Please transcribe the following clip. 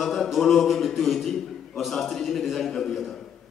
था, 2 लोगों की मृत्यु हुई थी और शास्त्री जी ने रिजाइन कर दिया था।